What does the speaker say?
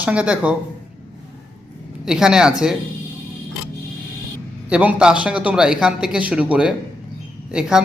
সঙ্গে দেখো এখানে আছে, এবং তার সঙ্গে তোমরা এখান থেকে শুরু করে এখান।